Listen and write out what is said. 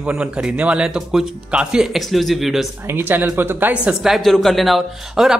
One खरीदने वाले हैं, तो कुछ काफी एक्सक्लूसिव वीडियोस आएंगी चैनल पर, तो गाइस सब्सक्राइब जरूर कर लेना। और अगर